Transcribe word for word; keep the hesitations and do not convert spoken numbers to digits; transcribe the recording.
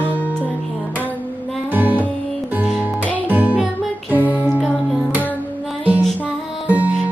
เธอแค่ one night ไม่ได้เรื่องมาคิดก็แค่ one night stand.